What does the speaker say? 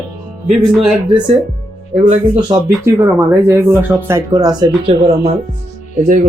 বিভিন্ন অ্যাড্রেসে। এগুলা কিন্তু সব বিক্রি করা মাল। এই যে এগুলো সব সাইড করা আছে, বিক্রি করা মাল। এই যে।